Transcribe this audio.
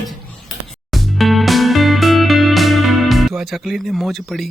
તો આ ચકલીને મોજ પડી.